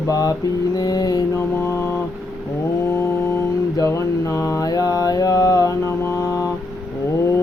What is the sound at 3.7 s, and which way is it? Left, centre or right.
Mantra, left.